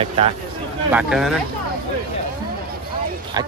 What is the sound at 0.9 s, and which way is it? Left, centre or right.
Speech, centre.